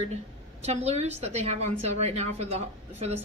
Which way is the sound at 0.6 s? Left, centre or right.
Right.